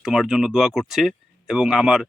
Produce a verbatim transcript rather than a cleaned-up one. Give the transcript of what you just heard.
তোমার জন্য দোয়া করছি এবং আমার।